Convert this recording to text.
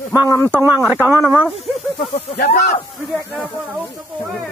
Mang entong Mang, rek ka mana Mang?